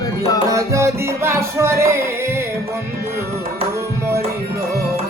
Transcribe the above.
যদি বাসরে বন্ধু মরিব।